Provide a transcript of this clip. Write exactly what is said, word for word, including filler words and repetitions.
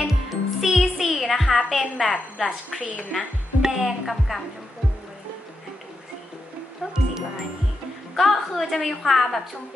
ซี สี่ นะคะ เป็นแบบ blush cream นะ แดงกำๆชมพูอะไรอย่างงี้ดูสิ ปึ๊บสีประมาณนี้ ก็คือจะมีความแบบชมพู